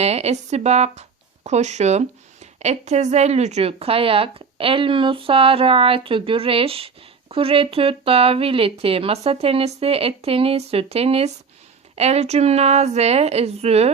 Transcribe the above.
Es-sibak koşu, et-tezellücü kayak, el musaraatü güreş, kuretü davileti masa tenisi, et tenisü tenis, el cümnaze zü.